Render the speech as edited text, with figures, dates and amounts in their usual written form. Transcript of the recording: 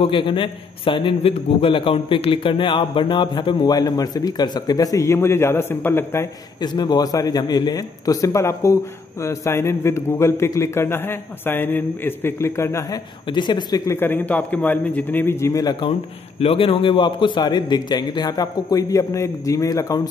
क्या करना है, sign in with Google account पे क्लिक करना है आप, वरना आप यहाँ पे मोबाइल नंबर से भी कर सकते हैं। वैसे ये मुझे ज़्यादा सिंपल लगता है, इसमें बहुत सारे झमेले हैं। तो सिंपल आपको sign in with Google पे क्लिक करना है, साइन इन इस पे क्लिक करना है और जैसे आप इस पे क्लिक करेंगे तो आपके मोबाइल में जितने भी Gmail account login होंगे वो आपको सारे दिख जाएंगे। तो यहाँ पे आपको कोई भी अपना एक जीमेल अकाउंट